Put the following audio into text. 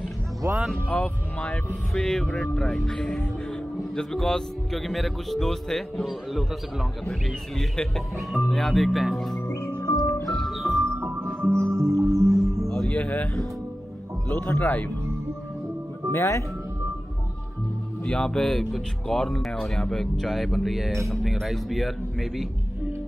One of my favourite tribe, just because क्योंकि मेरे कुछ दोस्त थे जो लोथा से बिलोंग करते थे, इसलिए यहाँ देखते हैं। और ये है लोथा ट्राइब। मैं आए यहाँ पे कुछ कॉर्न है और यहाँ पे चाय बन रही है, something rice beer may be.